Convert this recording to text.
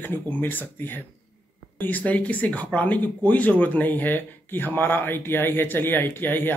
देखने को मिल सकती है। इस तरीके से घबराने की कोई ज़रूरत नहीं है कि हमारा आईटीआई है, चलिए आईटीआई है।